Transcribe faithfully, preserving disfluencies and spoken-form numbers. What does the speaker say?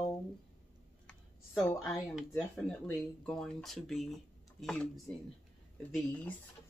So I am definitely going to be using these.